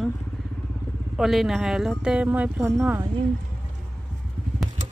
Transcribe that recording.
Ô lên này là tê mới plon nó nhưng.